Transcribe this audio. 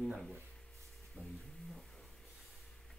なのこれ。まあ、いろんな。